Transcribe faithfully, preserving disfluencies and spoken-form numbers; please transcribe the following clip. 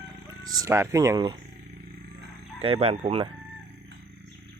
สลาดคือหยังนี่ ไก่บ้านผมนะ